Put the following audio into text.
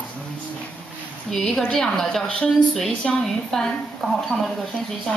有一个这样的叫《身随湘云帆》，刚好唱到这个身随湘。